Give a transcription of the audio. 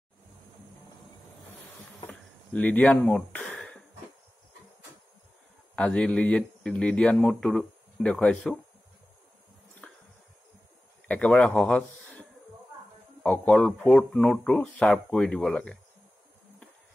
লিডিয়ান mode, আজি লিডিয়ান মোডটো দেখুৱাইছোঁ। একেবাৰে সহজ, অকল ফ'ৰ্থ নোটটো শ্বাৰ্প কৰি দিব লাগে।